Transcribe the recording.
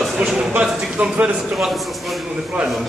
Може, тільки там двері закривати, це насправді, ну, неправильно.